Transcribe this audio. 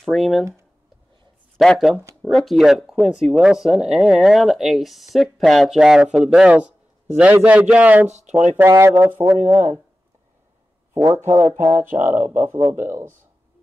Freeman, Beckham, rookie of Quincy Wilson, and a sick patch auto for the Bills, Zay Zay Jones, 25 of 49. Four-color patch auto, Buffalo Bills.